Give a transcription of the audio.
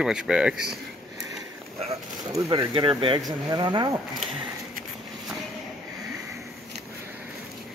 Too much bags. We better get our bags and head on out.